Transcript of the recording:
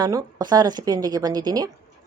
ನಾನು ಹೊಸ ರೆಸಿಪಿಯೊಂದಿಗೆ ಬಂದಿದ್ದೀನಿ.